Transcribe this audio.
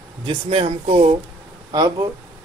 जिसमें हमको अब।